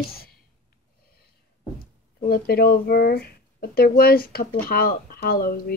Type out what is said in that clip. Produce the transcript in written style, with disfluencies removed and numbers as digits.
Flip it over. But there was a couple hollows we